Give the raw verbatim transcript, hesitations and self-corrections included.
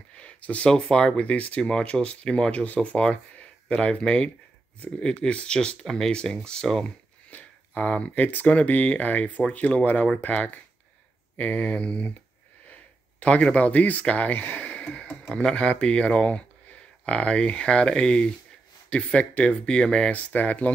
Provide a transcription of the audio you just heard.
So, so far with these two modules, three modules so far that I've made, it is just amazing. So um, it's gonna be a four kilowatt hour pack. And talking about this guy, I'm not happy at all. I had a defective B M S that long